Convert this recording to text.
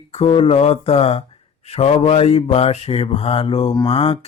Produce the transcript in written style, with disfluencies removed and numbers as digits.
বৃক্ষলতা সবাই বাসে ভালো মাকে।